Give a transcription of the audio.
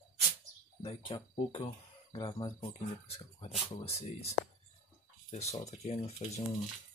Daqui a pouco eu gravo mais um pouquinho depois que eu acordar pra vocês. O pessoal tá querendo fazer um.